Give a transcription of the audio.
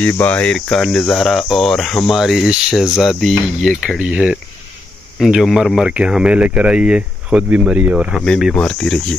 बाहर का नज़ारा और हमारी शहज़ादी ये खड़ी है जो मर मर के हमें लेकर आई है, ख़ुद भी मरी है और हमें भी मारती रही है।